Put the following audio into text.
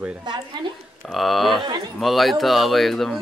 मलाई त अब एकदम।